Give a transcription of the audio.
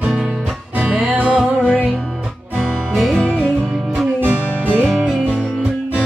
Memory.